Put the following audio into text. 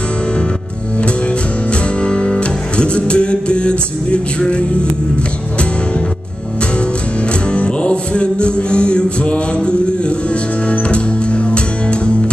Let the dead dance in your dreams, off into the apocalypse.